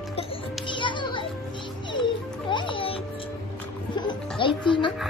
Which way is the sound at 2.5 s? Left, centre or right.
Centre.